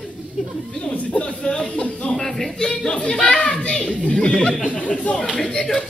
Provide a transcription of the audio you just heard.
Mais non, mais c'est pas ça. Non. Vous m'avez dit de dire Hardy. Vous m'avez dit de